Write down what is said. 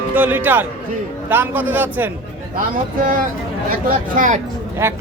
14 litre. জি। দাম কত যাচ্ছেন? দাম হচ্ছে 1,60,000। 1।